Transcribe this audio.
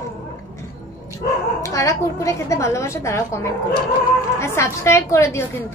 কারা কুরকুরে খেতে ভালোবাসে তারাও কমেন্ট করো আর সাবস্ক্রাইব করে দিও কিন্তু।